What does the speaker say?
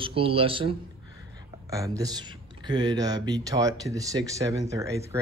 School lesson. This could be taught to the 6th, 7th, or 8th grade.